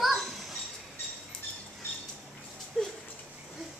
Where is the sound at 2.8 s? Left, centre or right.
Centre.